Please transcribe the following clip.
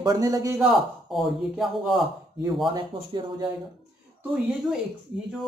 बढ़ने लगेगा और ये क्या होगा, ये 1 एटमॉस्फेयर हो जाएगा। तो ये जो